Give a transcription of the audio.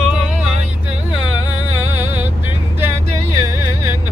Dün de deyin.